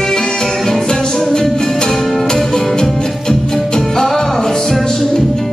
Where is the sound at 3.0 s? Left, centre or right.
Left.